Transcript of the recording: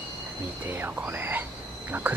見てよこれ。今。